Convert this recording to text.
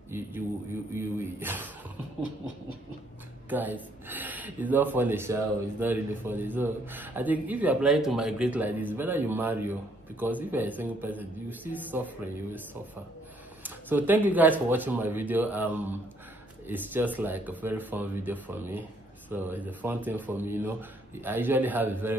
You guys, it's not funny, sha. It's not really funny. So I think if you are planning to migrate like this, better you marry you, because if you're a single person, you see suffering, you will suffer. So thank you guys for watching my video. It's just like a very fun video for me. So it's a fun thing for me, you know. I usually have a very